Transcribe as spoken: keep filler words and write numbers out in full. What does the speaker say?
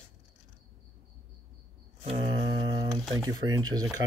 Um, thank you for your interest in.